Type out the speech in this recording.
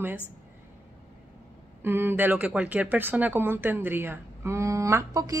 De lo que cualquier persona común tendría. Más poquito.